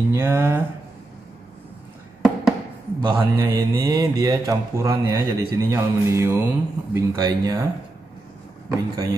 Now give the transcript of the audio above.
Bahannya ini dia campuran ya, jadi sininya aluminium, bingkainya.